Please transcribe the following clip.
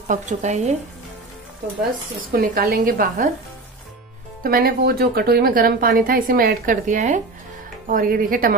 पक चुका है ये, तो बस इसको निकालेंगे बाहर। तो मैंने वो जो कटोरी में गर्म पानी था इसे मैं ऐड कर दिया है। और ये देखिए टमाटर।